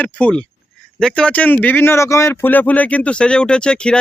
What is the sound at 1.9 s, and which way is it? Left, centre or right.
Speech, left.